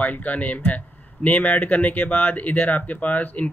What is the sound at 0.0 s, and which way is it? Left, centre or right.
Speech, left.